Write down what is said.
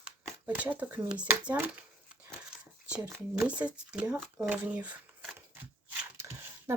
Початок місяця, червень місяць для овнів. На